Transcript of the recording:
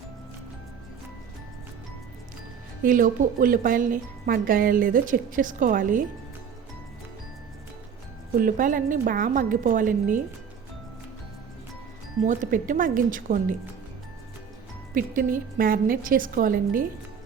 ఈలోపు ఉల్లిపాయలని మగ్గాయో లేదో చెక్ చేసుకోవాలి. ఉల్లిపాయలన్నీ బాగా మగ్గిపోవాలండి. మూత పెట్టి మగ్గించుకోండి. పిట్టిని మ్యారినేట్ చేసుకోవాలండి.